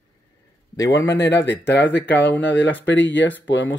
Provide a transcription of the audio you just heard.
De igual manera, detrás de cada una de las perillas podemos